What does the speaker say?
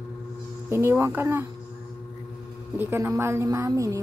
Iniwan ka na. Hindi ka na mahal ni Mami.